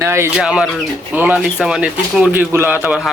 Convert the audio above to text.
এই যে আমার মোনালিসা মানে তিত মুরগিগুলা, তারপর।